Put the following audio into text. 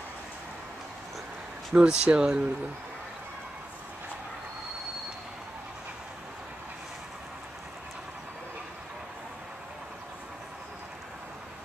Nur çiçeği var burada.